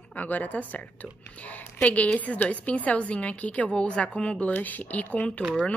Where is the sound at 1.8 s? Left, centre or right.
Left.